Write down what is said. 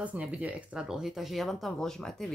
Nebude extra dlhý, takže ja vám tam vložím aj tie.